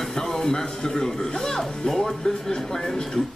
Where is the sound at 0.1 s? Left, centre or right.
Centre.